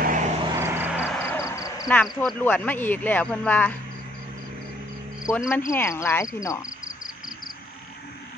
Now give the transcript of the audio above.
น้ำโทษล้วนมาอีกแล้วเพิ่นว่า ฝนมันแห้งหลายพี่น้อง